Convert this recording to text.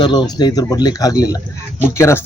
ಸ್ನೇಹಿತರು ಬರ್ಲಿಕ್ಕೆ ಆಗಲಿಲ್ಲ. ಮುಖ್ಯ ರಸ್ತೆ.